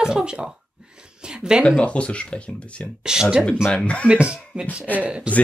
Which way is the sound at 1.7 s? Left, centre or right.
Left.